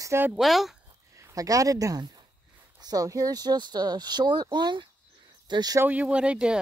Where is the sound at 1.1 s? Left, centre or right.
Right.